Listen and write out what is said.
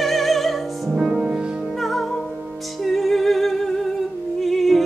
Now to me.